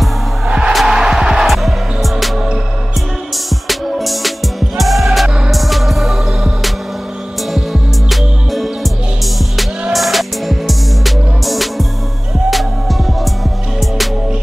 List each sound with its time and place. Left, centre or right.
0.5 s music: centre
3.4 s music: centre
9.9 s music: centre